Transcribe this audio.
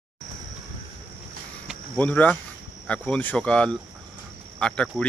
বন্ধুরা, এখন সকাল 8:20।